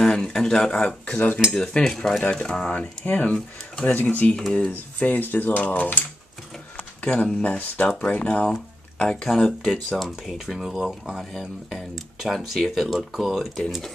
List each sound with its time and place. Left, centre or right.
0.0 s speech: centre
1.5 s cutlery: centre
2.2 s speech: centre
3.9 s speech: left
6.8 s a sound: left
7.4 s speech: left
9.6 s speech: centre
10.3 s speech: centre